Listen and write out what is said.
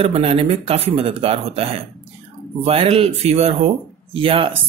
बनाने में काफ़ी मददगार होता है। वायरल फीवर हो या।